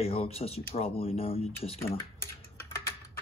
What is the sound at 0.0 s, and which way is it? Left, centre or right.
Speech, centre.